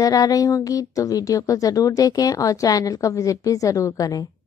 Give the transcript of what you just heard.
आ रही होंगी, तो वीडियो को ज़रूर देखें और चैनल का विज़िट भी ज़रूर करें।